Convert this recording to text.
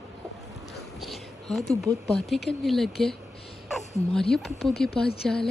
हाँ, तू बहुत बातें करने लग गया। मारिया फुप्पो के पास जा।